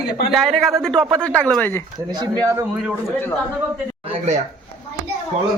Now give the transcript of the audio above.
Direct आता ते टोपातच टाकलं पाहिजे. नशीब मी आलो म्हणून एवढं स्वच्छ झालं. माझ्याकडे या. फॉलो.